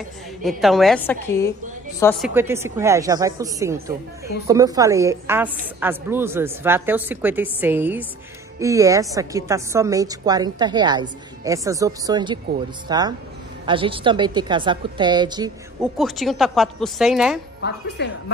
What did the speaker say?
Então, essa aqui, só R$ 55, já vai com cinto. Como eu falei, as blusas vai até os 56 e essa aqui tá somente R$ 40. Essas opções de cores, tá? A gente também tem casaco Ted. O curtinho tá 4 por 100, né? 4 por 100.